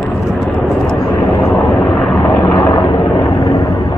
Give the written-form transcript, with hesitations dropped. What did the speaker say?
(no speech)